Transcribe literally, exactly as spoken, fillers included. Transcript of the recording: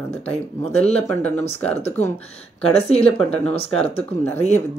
அந்த டைம் முதல்ல பண்ணுற நமஸ்காரத்துக்கும் கடைசியில் பண்ணுற நமஸ்காரத்துக்கும் நிறைய.